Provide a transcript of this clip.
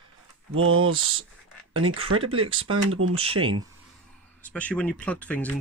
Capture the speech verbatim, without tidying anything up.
Was an incredibly expandable machine, especially when you plugged things in.